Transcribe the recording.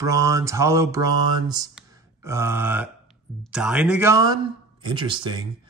Bronze, Hollow Bronze, Dynagon. Interesting.